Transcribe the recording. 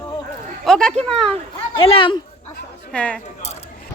ও কাকিমা, এলাম। হ্যাঁ।